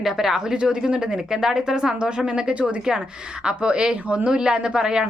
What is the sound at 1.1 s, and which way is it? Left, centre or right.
A woman's voice, centre.